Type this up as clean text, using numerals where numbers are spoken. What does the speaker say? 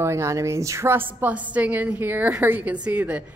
Going on. I mean, truss busting in here. You can see the